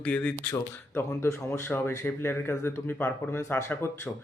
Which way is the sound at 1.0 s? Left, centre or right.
Left.